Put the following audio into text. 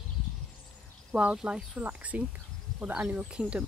Wildlife relaxing, or the animal kingdom.